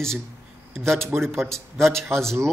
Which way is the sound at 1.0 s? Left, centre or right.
Right.